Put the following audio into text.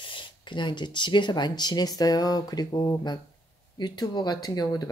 그냥 이제 집에서 많이 지냈어요. 그리고 막 유튜브 같은 경우도.